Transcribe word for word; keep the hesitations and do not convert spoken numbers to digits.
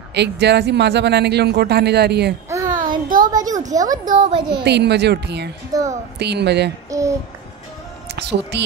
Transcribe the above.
एक जरा सी माजा बनाने के लिए उनको उठाने जा रही है। हाँ, दो बजे उठी है वो, दो बजे। तीन बजे उठी हैं। दो। तीन बजे। एक। सोती।